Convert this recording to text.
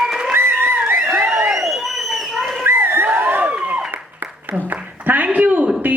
Thank you.